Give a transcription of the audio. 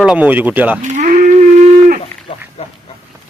ഉള്ള മൂരി കുട്ടികളാ.